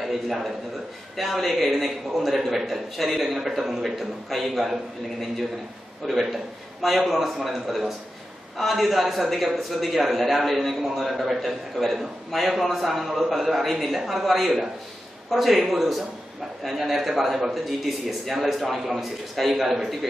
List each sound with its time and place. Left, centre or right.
0.0 s a man's voice: centre
6.0 s a man's voice: centre